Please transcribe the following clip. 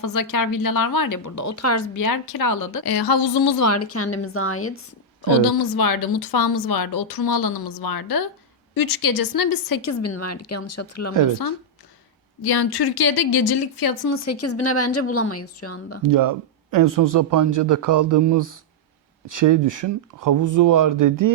Muhafazakar villalar var ya burada. O tarz bir yer kiraladık. Havuzumuz vardı kendimize ait. Odamız vardı, mutfağımız vardı, oturma alanımız vardı. 3 gecesine biz 8000 verdik yanlış hatırlamıyorsam. Yani Türkiye'de gecelik fiyatını 8000'e bence bulamayız şu anda. Ya en son Sapanca'da kaldığımız şey düşün. Havuzu var dediği.